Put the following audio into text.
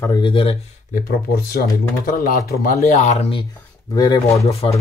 Farvi vedere le proporzioni l'uno tra l'altro, ma le armi ve le voglio far